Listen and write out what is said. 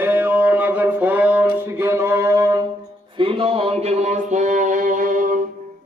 Αδελφών, συγγενών, φίλων και γνωστών.